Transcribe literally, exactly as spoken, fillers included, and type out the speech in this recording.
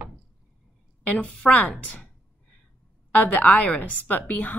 in front of the iris, but behind.